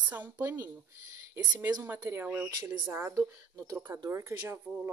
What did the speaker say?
Um paninho. Esse mesmo material é utilizado no trocador, que eu já vou.